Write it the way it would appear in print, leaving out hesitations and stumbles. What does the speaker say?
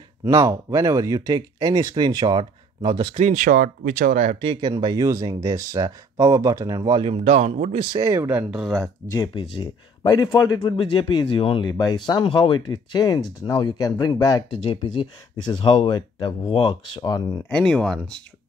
Now whenever you take any screenshot, now the screenshot whichever I have taken by using this power button and volume down would be saved under JPG. By default it would be JPG only. By somehow it is changed. Now you can bring back to JPG. This is how it works on anyone's.